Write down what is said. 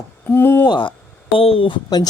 มั่ว โอ้มัน